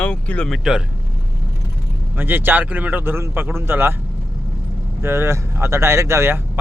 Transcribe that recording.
9 kilometre म्हणजे 4 kilometre धरून पकडून चला. तर आता डायरेक्ट जाऊया.